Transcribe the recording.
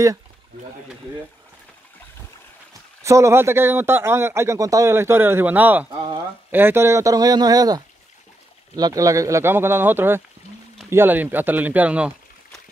Fíjate que sí. Solo falta que hayan contado la historia de Siguanaba. Ajá. Esa historia que contaron ellos no es esa. La que vamos a contar nosotros, ¿eh? Y ya hasta la limpiaron, ¿no?